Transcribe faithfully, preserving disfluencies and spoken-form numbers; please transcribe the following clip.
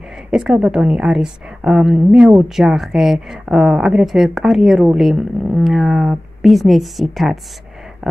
ეს ქალბატონი არის მეოჯახე, აგრეთვე კარიერული ბიზნესითაც.